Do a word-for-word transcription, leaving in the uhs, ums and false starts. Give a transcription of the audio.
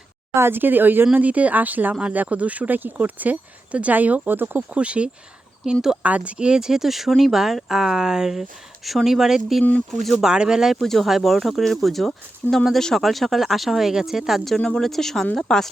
তো আজকে ওই জন্য দিতে আসলাম। আর দেখো দুষ্টুটা কি করছে। তো যাই হোক, ও তো খুব খুশি। কিন্তু আজকে যেহেতু শনিবার, আর শনিবারের দিন পুজো বারবেলায় পুজো হয়, বড় ঠাকুরের পুজো, কিন্তু আমাদের সকাল সকাল আসা হয়ে গেছে, তার জন্য বলেছে সন্ধ্যা পাঁচটা।